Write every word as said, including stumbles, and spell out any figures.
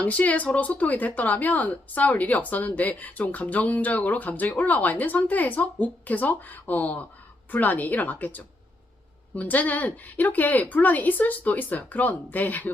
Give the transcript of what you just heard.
당시에 서로 소통이 됐더라면 싸울 일이 없었는데 좀 감정적으로 감정이 올라와 있는 상태에서 욱해서 어, 분란이 일어났겠죠. 문제는 이렇게 분란이 있을 수도 있어요. 그런데.